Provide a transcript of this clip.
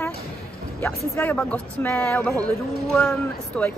Ja, syns vi har jobba godt med å beholde roen, stå i.